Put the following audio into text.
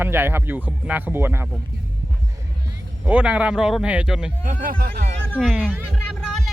คันใหญ่ครับอยู่หน้าขบวนนะครับผม โอ้นางรำรอรถแห่จนนี่ นางรำร้อน